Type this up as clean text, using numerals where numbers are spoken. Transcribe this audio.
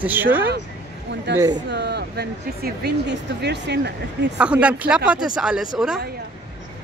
Ist schön? Ja. Und das, Nee. Wenn ein bisschen Wind ist, du wirst sehen. Ach, und dann klappert es alles, oder? Ja.